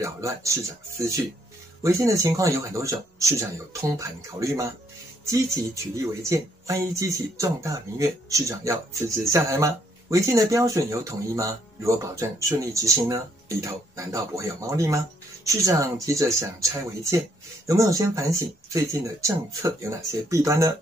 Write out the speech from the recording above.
扰乱市长思绪。违建的情况有很多种，市长有通盘考虑吗？积极取缔违建，万一激起重大民怨，市长要辞职下来吗？违建的标准有统一吗？如何保证顺利执行呢？里头难道不会有猫腻吗？市长急着想拆违建，有没有先反省最近的政策有哪些弊端呢？